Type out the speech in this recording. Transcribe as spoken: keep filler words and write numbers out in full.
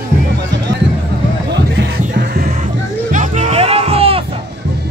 A primeira é nossa!